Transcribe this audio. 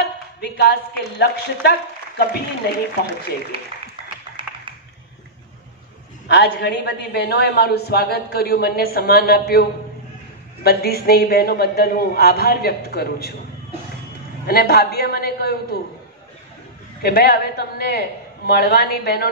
विकास के लक्ष्य तक कभी नहीं पहुंचेंगे। આજ ઘણી બધી બહેનોએ મારું સ્વાગત કર્યું, મને સન્માન આપ્યું. બધી સ્નેહી બહેનો બદલ હું આભાર વ્યક્ત કરું છું. અને ભાભીએ મને કહ્યું હતું કે ભાઈ, હવે તમને મળવાની બહેનો.